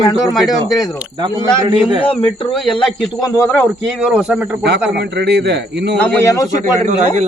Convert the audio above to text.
Hand over ಮಾಡಿ ಅಂತ ಹೇಳಿದ್ರು. ಇಲ್ಲ, ನಿಮ್ಮ ಮೀಟರ್ ಎಲ್ಲ ಕಿತ್ಕೊಂಡ್ ಹೋದ್ರ ಅವ್ರು ಕೆಬಿ ಅವ್ರು ಹೊಸ ಮೀಟರ್ ಕೊಡ್ತಾರೆ. ಡಾಕ್ಯುಮೆಂಟ್ ರೆಡಿ ಇದೆ ಇನ್ನು. ನಮ್ಮ NOC ಕೊಡ್ರಿ ನೀವು. ಆಗಿಲ್ಲ.